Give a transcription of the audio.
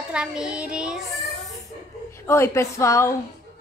Tramires. Oi, pessoal.